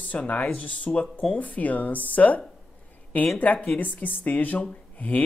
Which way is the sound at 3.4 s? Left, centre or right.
Left.